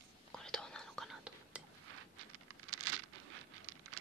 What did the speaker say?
これどうなのかなと思って。